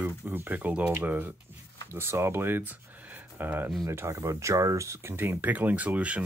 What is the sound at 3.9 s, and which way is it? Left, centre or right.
Speech, right.